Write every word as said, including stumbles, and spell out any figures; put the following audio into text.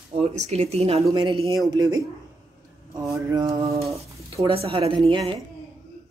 और इसके लिए तीन आलू मैंने लिए हैं उबले हुए, और थोड़ा सा हरा धनिया है।